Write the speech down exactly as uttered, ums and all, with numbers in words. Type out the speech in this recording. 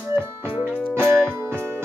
(no speech)